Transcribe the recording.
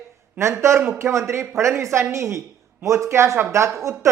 नंतर मुख्यमंत्री फडणवीसांनीही मोजक्या शब्दात उत्तर.